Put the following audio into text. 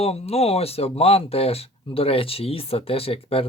Ну, ось обман теж. До речі, Іса теж як.